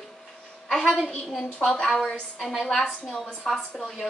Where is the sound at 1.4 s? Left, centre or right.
Left.